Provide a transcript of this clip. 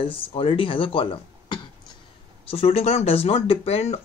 Already has a column. So floating column does not depend